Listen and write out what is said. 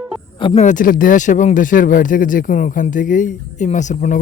আপনারা চাইলে দেশ এবং দেশের বাইরে থেকে যে কোনো ওখান থেকেই এই মাছের পোনা।